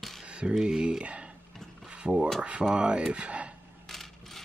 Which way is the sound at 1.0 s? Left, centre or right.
Right.